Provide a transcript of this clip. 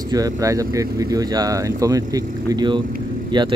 जो है price update video या इंफॉर्मेटिव वीडियो या तो।